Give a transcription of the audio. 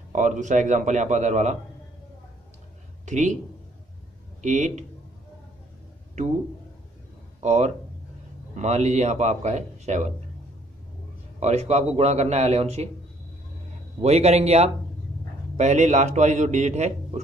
और दूसरा एग्जाम्पल यहाँ पर अदर वाला 3 8 2 और मान लीजिए यहाँ पर आपका है 7, और इसको आपको गुणा करना है 11 से। वही करेंगे आप, पहले लास्ट वाली जो डिजिट है।